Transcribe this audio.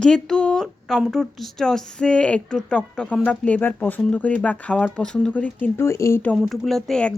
যেহেতু টমেটো সসে একটু টক টক আমরা ফ্লেভার পছন্দ করি বা খাওয়ার পছন্দ করি, কিন্তু এই টমেটোগুলোতে।